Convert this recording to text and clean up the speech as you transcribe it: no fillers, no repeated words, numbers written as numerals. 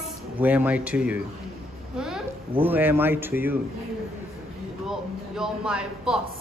Who am I to you? Hmm? Who am I to you? You're my boss.